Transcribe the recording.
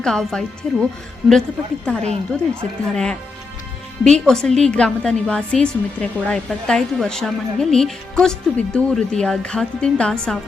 ವೈದ್ಯರು ಮೃತಪಟ್ಟಿದ್ದಾರೆ ಎಂದು ತಿಳಿಸಿದ್ದಾರೆ. ಬಿ ಹೊಸಳ್ಳಿ ಗ್ರಾಮದ ನಿವಾಸಿ ಸುಮಿತ್ರೇಗೌಡ 75 ವರ್ಷ ಮನೆಯಲ್ಲಿ ಕುಸಿದು ಬಿದ್ದು ಹೃದಯಾಘಾತದಿಂದ.